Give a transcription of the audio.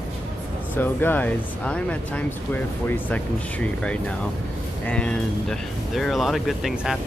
So guys, I'm at Times Square 42nd Street right now, and there are a lot of good things happening.